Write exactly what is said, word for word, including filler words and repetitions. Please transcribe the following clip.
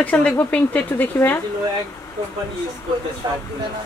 Collection দেখবো, পিঙ্কটা একটু দেখি ভাইয়া। এক কোম্পানি ইউজ করতে সব।